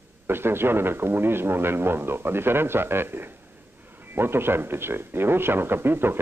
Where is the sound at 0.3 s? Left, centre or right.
Right.